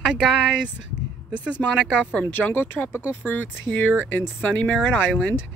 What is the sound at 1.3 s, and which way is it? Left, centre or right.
Speech, centre.